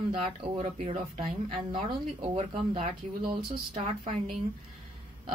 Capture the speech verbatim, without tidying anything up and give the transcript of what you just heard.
That over a period of time, and not only overcome that, you will also start finding.